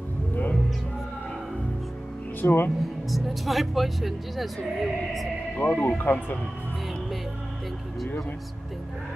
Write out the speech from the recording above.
Yeah? You see what? It's not my portion. Jesus will heal me, sir. God will cancel it. Amen. Thank you, You hear me? Jesus. Thank you.